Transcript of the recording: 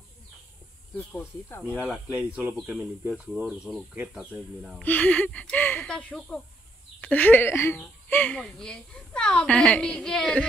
Sus cositas. Mira la Cledy, solo porque me limpió el sudor, solo jetas es, mira. Está chuco. No, hombre, Miguel.